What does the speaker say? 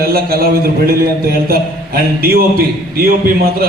ಎಲ್ಲ ಕಲಾವಿದರು ಬೆಳೀಲಿ ಅಂತ ಹೇಳ್ತಾ, and DOP ಮಾತ್ರ.